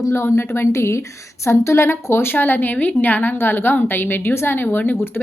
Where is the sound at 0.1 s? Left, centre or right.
Left.